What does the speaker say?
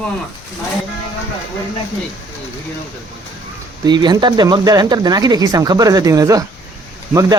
તો એ હંતાર દે, મગદાળ હંતાર દે, નાખી દે ખિસ્સામાં. ખબર જ હતી મને તો મગદાળ.